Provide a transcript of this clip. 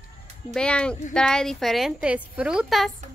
Vean, trae diferentes frutas.